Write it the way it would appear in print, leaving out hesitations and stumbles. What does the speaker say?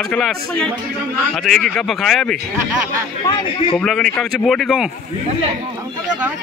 Class. अच्छा, एक ही गप्प खाया भी खूब लगनी। कख बोटी गाँव।